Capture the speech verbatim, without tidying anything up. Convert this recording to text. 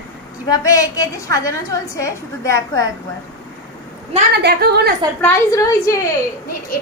কিভাবে একে যে সাজানো চলছে শুধু দেখো একবার। না না দেখাবো না, সারপ্রাইজ রয়েছে।